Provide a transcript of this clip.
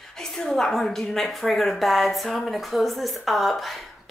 I still have a lot more to do tonight before I go to bed, so I'm gonna close this up.